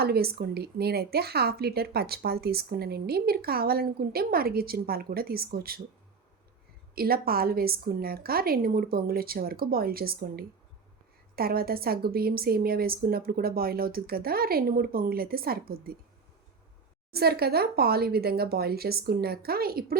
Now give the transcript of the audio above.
పాలు వేసుకోండి. నేనైతే హాఫ్ లీటర్ పచ్చిపాలు తీసుకున్నానండి. మీరు కావాలనుకుంటే మరిగించిన పాలు కూడా తీసుకోవచ్చు. ఇలా పాలు వేసుకున్నాక 2-3 పొంగులు వచ్చే వరకు బాయిల్ చేసుకోండి. తర్వాత సగ్గుబియ్యం సేమియా వేసుకున్నప్పుడు కూడా బాయిల్ అవుతుంది కదా, 2-3 పొంగులు అయితే సరిపోద్ది. చూసారు కదా, పాలు ఈ విధంగా బాయిల్ చేసుకున్నాక ఇప్పుడు